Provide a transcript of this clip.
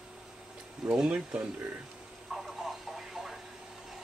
Rolling Thunder.